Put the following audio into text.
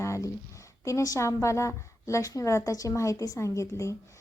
आली. तिने शांबाला लक्ष्मीव्रताची माहिती सांगितली.